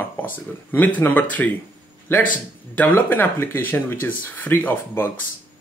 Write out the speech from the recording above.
Possible. Myth number 3. Let's develop an application which is free of bugs.